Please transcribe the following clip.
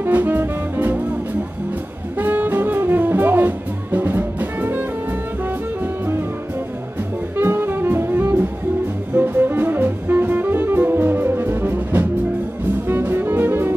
(no speech)